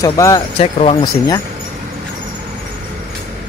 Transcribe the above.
Coba cek ruang mesinnya.